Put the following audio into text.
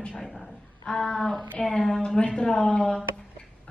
Try that. En nuestro.